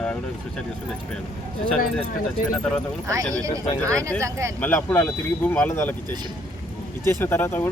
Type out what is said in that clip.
కూడా సూసైడ్ చేసుకుని చచ్చిపోయాడు. సూసైడ్ చేసుకుని చచ్చిపోయిన తర్వాత కూడా పంచాయతీ పెట్టారు. పంచాయతీ పెడితే మళ్ళీ అప్పుడు వాళ్ళు తిరిగి భూమి వాళ్ళకి ఇచ్చేసారు. ఇచ్చేసిన తర్వాత కూడా.